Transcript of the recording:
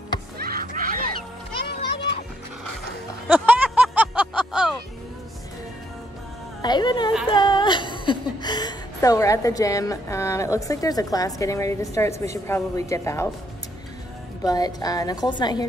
Hi, Vanessa. So we're at the gym. It looks like there's a class getting ready to start, so we should probably dip out. But Nicole's not here.